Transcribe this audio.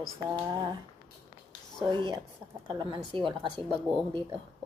Sa soy at saka kalamansi. Wala kasi bagoong dito.